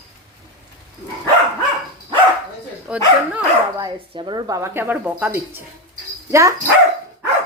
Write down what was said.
ওর জন্য ওর বাবা এসছে, আবার ওর বাবাকে আবার বকা দিচ্ছে, যা।